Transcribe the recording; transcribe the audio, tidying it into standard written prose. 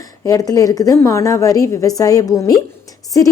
இடத்துல இருக்குது மானாவாரி விவசாய பூமி. சிறிய.